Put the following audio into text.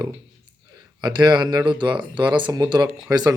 ಅಧ್ಯಾಯ 12, ದ್ವಾರಸಮುದ್ರ ಹೊಯ್ಸಳರು.